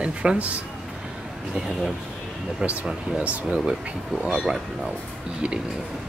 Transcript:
Entrance. They have a restaurant here as well where people are right now eating.